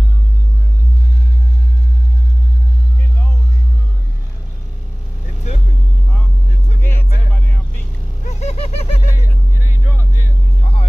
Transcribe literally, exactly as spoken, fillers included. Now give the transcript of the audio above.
It low, it good. It took you. Huh? It took you. Yeah, it took my damn feet. It ain't, it ain't dropped yet. Uh-uh.